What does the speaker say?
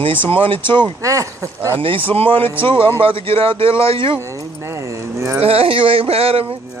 Need some money too. I need some money too. I'm about to get out there like you. Ain't mad, you know? You ain't mad at me?